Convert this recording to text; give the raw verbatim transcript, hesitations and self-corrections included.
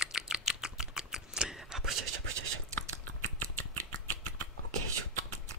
A bochecha, a bochecha. O queixo.